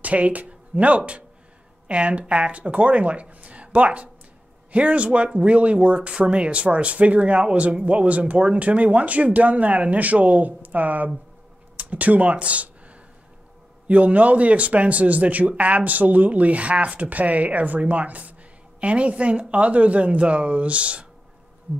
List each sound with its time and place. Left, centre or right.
0.0 s speech: right